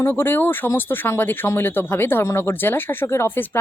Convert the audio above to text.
ধর্মনগরেও সমস্ত সাংবাদিক সম্মিলিতভাবে ধর্মনগর জেলা শাসকের অফিস।